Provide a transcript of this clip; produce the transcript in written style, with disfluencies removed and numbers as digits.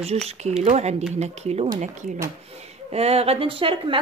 2 كيلو، عندي هنا كيلو وهنا كيلو. غادي نشارك.